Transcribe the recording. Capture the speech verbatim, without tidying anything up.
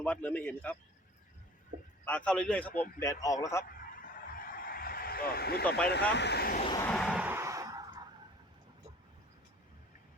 วัดเลยไม่เห็นครับ ปลาเข้าเรื่อยๆครับผมแดดออกแล้วครับ ก็ลุ้นต่อไปนะครับ